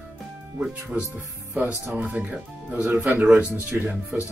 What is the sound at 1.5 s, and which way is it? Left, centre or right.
Speech, right.